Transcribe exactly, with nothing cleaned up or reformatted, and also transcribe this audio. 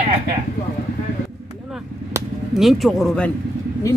Nin cɛkɔrɔba nin.